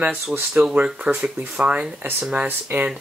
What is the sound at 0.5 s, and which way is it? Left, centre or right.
Speech, centre.